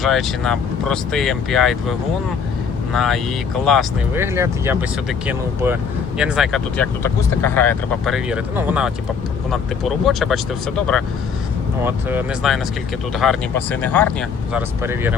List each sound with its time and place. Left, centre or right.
0.0 s speech: centre
10.1 s speech: centre
14.8 s speech: centre